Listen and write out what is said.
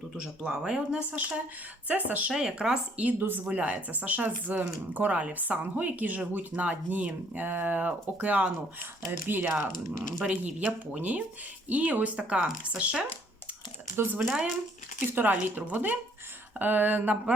Тут уже плаває одне саше. Це саше якраз і дозволяє. Це саше з коралів санго, які живуть на дні океану біля берегів Японії. І ось така саше дозволяє 1,5 літру води.